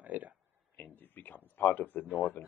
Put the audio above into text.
Era. And it becomes part of the northern